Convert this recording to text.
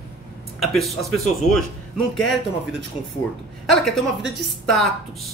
As pessoas hoje não querem ter uma vida de conforto. Ela quer ter uma vida de status.